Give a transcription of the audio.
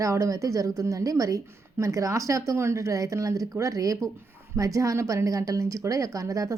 రావడం అయితే జరుగుతుందండి. మరి మనకి రాష్ట్ర వ్యాప్తంగా ఉండే రైతులందరికీ కూడా రేపు మధ్యాహ్నం 12 గంటల నుంచి కూడా ఈ యొక్క అన్నదాత.